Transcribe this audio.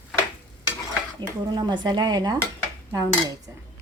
हे पूर्ण मसाला याला लावून घ्यायचा.